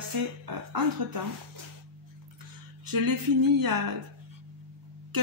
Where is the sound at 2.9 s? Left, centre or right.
Right.